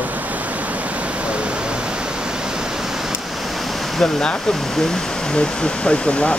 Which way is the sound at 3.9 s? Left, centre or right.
Centre.